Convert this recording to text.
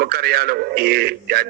നമുക്കറിയാലോ, ഈ